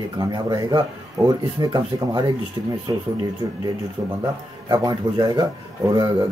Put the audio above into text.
ये कामयाब रहेगा और इसमें कम से कम हर एक डिस्ट्रिक्ट में 100-100, 150-150 बंदा अपॉइंट हो जाएगा और।